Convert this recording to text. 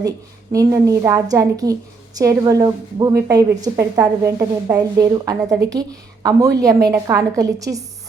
నిన్ను నీ రాజ్యానికి చేరువలో భూమిపై విడిచిపెడతారు. వెంటనే బయలుదేరు అనతడికి అమూల్యమైన కానుకలిచ్చి.